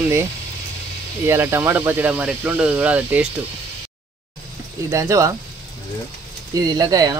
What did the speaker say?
ఉంది ఇవాళ టమాటా పచ్చడి, మరి ఎట్లుంటుందో చూడాలి టేస్ట్. ఇది దంచవా? ఇది ఇల్లకాయ.